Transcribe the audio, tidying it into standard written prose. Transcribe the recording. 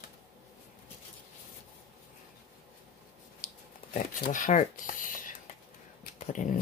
Back to the hearts. Put in